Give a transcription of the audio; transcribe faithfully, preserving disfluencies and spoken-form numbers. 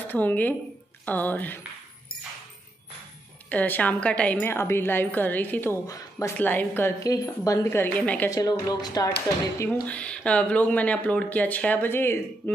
होंगे। और शाम का टाइम है, अभी लाइव कर रही थी तो बस लाइव करके बंद करिए। मैं क्या चलो व्लॉग स्टार्ट कर देती हूँ। व्लॉग मैंने अपलोड किया छः बजे।